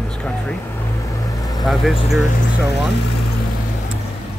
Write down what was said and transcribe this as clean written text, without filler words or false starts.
This country, visitors and so on.